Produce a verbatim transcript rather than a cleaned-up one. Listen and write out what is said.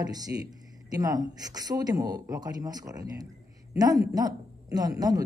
るし、で、まあ、服装でもわかりますからね。なん、な、な、なの。